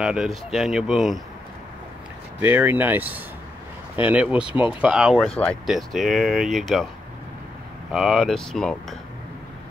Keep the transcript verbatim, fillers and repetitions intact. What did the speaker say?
Out of this Daniel Boone. Very nice. And it will smoke for hours like this. There you go. All the smoke.